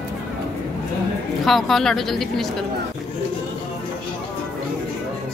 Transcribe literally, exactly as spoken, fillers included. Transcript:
खाओ खाओ लाडो, जल्दी फिनिश करो।